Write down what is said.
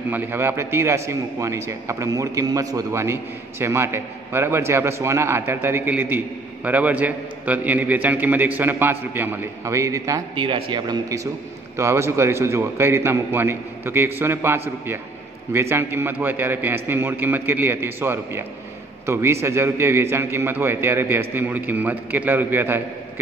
મળી. હવે આપણે તી રાશિ મૂકવાની છે, આપણે મૂળ કિંમત શોધવાની છે માટે, બરાબર છે. આપણે 100ના આધાર તરીકે લીધી, બરાબર છે, તો એની વેચાણ કિંમત 105 રૂપિયા મળી. હવે એ રીતના તી રાશિ આપણે મૂકીશું. તો હવે શું કરીશું, જુઓ કઈ રીતના મૂકવાની. તો કે 105 રૂપિયા વેચાણ કિંમત હોય ત્યારે ભેંસની મૂળ કિંમત કેટલી હતી? 100 રૂપિયા. તો 20,000 રૂપિયા વેચાણ કિંમત હોય ત્યારે ભેંસની મૂળ કિંમત કેટલા રૂપિયા થાય?